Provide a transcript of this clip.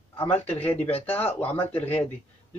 عملت الغاية دي، بعتها وعملت الغاية دي.